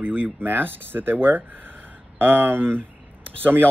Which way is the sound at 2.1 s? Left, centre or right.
Right.